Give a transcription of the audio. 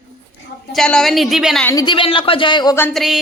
ચાલો, હવે નિધિબેન આયા. નિધિબેન, લખો જોઈ 29.